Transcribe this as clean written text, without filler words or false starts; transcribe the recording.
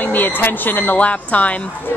The attention and the lap time.